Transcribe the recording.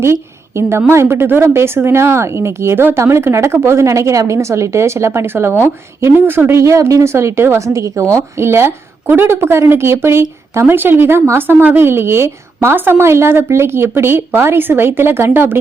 இந்த அம்மா இம்பிட்டு தூரம் பேசுதுன்னா இன்னைக்கு ஏதோ தமிழுக்கு நடக்க போகுதுன்னு நினைக்கிறேன் அப்படின்னு சொல்லிட்டு செல்லப்பாண்டி சொல்லவும், என்னங்க சொல்றீங்க அப்படின்னு சொல்லிட்டு வசந்தி கேட்கவும், இல்ல குடுடுப்புக்காரனுக்கு எப்படி தமிழ்ச்செல்வி தான் மாசமாவே இல்லையே, மாசமா இல்லாத பிள்ளைக்கு எப்படி வாரிசு வயிற்றுல கண்டம் அப்படின்னு.